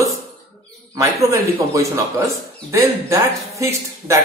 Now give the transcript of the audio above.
Microbial decomposition occurs, then that fixed that